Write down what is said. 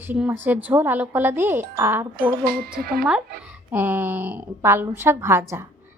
শিং মাছের ঝোল আলু কলা দিয়ে, আর করব হচ্ছে তোমার পালং শাক ভাজা।